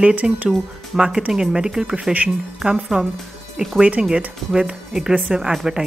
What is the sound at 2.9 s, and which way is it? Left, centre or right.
A woman's voice, right.